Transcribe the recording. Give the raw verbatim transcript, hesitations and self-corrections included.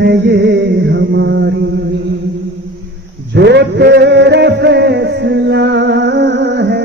ये हमारी, जो तेरा फैसला।